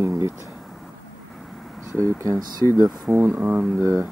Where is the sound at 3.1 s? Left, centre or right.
Right.